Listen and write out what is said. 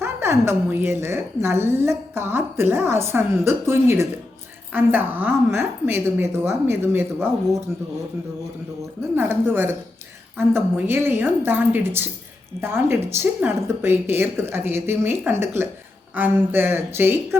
அந்த முயல் நல்ல காற்றுல அசந்து தூங்கிடுது. அந்த ஆமை மெது மெதுவாக மெது மெதுவாக ஊர்ந்து ஊர்ந்து ஊர்ந்து ஊர்ந்து நடந்து வருது. அந்த முயலையும் தாண்டிடுச்சு தாண்டிடுச்சு நடந்து போயிட்டே இருக்குது. அது எதுவுமே கண்டுக்கல. அந்த ஜெயிக்கிற.